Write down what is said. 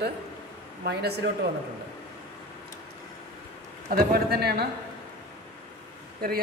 മൈനസിലോട്ട് വന്നിട്ടുണ്ട്. അതേപോലെ തന്നെയാണ്.